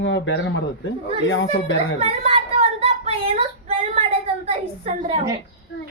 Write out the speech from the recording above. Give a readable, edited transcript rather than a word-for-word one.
ಬ್ಯಾರೆನ ಮಾಡ್ತೈತ್ರಿ, ಈ ಅವ ಸ್ವಲ್ಪ ಬ್ಯಾರೆನ ಇರ್ತೈತಿ. ಸ್ಮೆಲ್ ಮಾಡ್ತಾವಂತ ಏನೋ ಸ್ಮೆಲ್ ಮಾಡೈತಂತ ಹಿಸ್ ಅಂದ್ರೆ ಅವು.